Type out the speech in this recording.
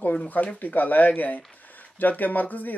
Covid मुखालिफ टीका लाया गया है, जबकि मरकज़।